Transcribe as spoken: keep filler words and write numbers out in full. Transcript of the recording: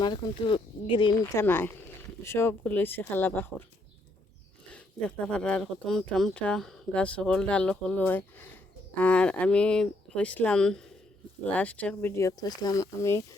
আমার কিন্তু গ্রিনটা নাই, সবগুলো হচ্ছে খালা বাখর। দেখতে পারার কত মোটা মোটা গাছ হল, ডাল হল হয়। আর আমি কইছিলাম লাস্ট এক ভিডিওত কইছিলাম আমি।